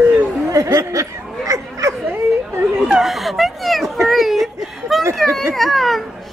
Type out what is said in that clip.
I can't breathe. Okay.